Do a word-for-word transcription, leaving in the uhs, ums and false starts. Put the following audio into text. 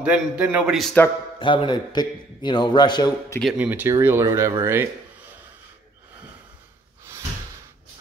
Then, then nobody's stuck having to pick, you know, rush out to get me material or whatever, right?